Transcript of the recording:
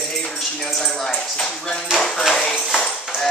Behavior she knows I like. So she's running to the crate.